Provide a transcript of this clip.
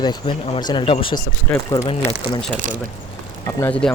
দেখবেন। আমার চ্যানেলটা অবশ্যই সাবস্ক্রাইব করবেন, like, comment, share করবেন। আপনারা যদি।